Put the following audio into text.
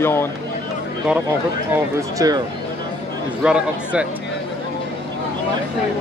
Leon got up off his chair. He's rather upset.